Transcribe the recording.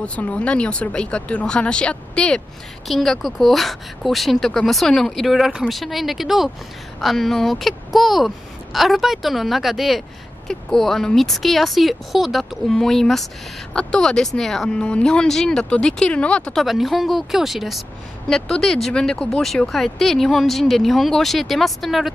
その何をすればいいかっていうのを話し合って、金額こう更新とか、まあ、そういうのいろいろあるかもしれないんだけど、結構アルバイトの中で結構見つけやすい方だと思います。あとはですね、日本人だとできるのは、例えば日本語教師です。ネットで自分でこう募集を書いて、日本人で日本語を教えてますってなる。